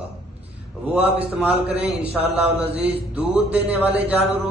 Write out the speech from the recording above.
वो आप इस्तेमाल करें इंशाअल्लाह अज़ीज़। दूध देने वाले जानवरों।